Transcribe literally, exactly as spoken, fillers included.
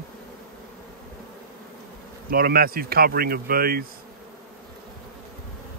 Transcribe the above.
Not a massive covering of bees.